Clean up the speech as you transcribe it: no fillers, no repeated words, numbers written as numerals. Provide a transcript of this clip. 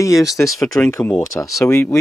We use this for drinking water. So we